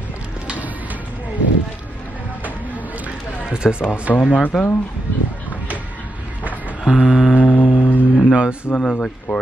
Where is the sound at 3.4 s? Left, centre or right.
Centre.